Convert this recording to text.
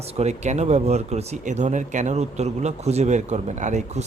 করে কেন ব্যবহার করেছি, এ ধরনের কেনর উত্তরগুলো খুঁজে বের করবেন। আর এই।